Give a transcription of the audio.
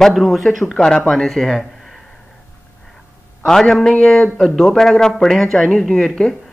बदरूहों से छुटकारा पाने से है। आज हमने ये दो पैराग्राफ पढ़े हैं Chinese new year के।